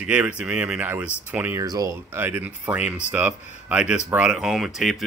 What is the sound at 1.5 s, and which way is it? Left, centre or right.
Speech, right.